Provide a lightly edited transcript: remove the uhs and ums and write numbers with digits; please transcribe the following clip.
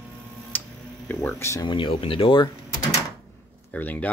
It works. And when you open the door, everything dies.